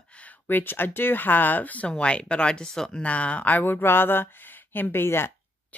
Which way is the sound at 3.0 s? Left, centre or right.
Left.